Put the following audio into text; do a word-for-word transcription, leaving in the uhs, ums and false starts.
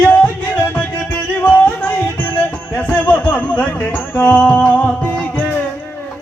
ಕಿರಣಕ್ಕೆ ಬಿರಿವಾನೈದಿಲೆ ಬೆಸೆವ ಬಂದ ಕೆಕ್ಕಾದಿಗೆ.